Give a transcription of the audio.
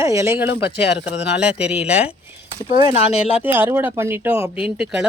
இலைகளும் பச்சையாக இருக்கிறதுனால தெரியல. இப்போவே நான் எல்லாத்தையும் அறுவடை பண்ணிட்டோம் அப்படின்ட்டு.